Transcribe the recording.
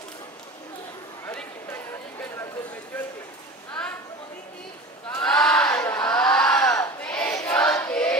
Mari kita nyanyikan lagu patriotik. Hah? Politik? Salah. Patriotik.